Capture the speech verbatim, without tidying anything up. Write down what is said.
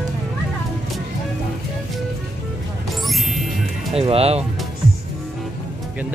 Ay, wow. Ganda.